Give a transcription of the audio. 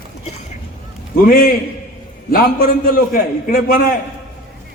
तुम्ही लांबपर्यंत लोक आहे, इकडे पण आहे.